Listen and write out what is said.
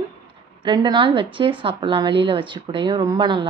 2 நாள் வச்சே சாப்பிட்லாம், வெளியில் வச்சு கூடயும் ரொம்ப நல்லா.